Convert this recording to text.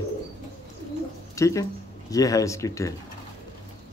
ठीक है, ये है इसकी टेल।